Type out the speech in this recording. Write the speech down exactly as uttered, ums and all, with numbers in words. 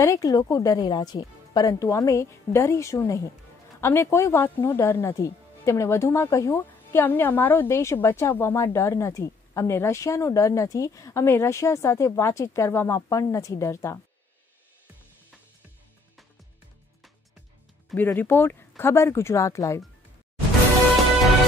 દરેક લોકો ડરેલા છે, પરંતુ અમે ડરીશું નહીં. અમને કોઈ વાતનો ડર નથી. તેમણે વધુમાં કહ્યું કે અમને અમારો દેશ બચાવવામાં ડર નથી, અમને રશિયાનો ડર નથી, અમે રશિયા સાથે વાતચીત કરવામાં પણ નથી ડરતા. બ્યુરો રિપોર્ટ, ખબર ગુજરાત લાઈવ.